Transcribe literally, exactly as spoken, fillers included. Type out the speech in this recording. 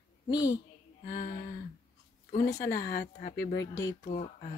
Mi, ah, una sa lahat, happy birthday po. Ah,